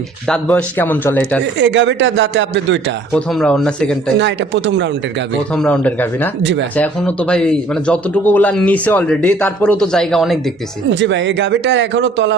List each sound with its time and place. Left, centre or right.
0.3 s speech: centre
1.5 s speech: right
3.1 s speech: centre
4.2 s speech: right
5.6 s speech: centre
6.4 s speech: right
6.7 s speech: centre
10.8 s speech: right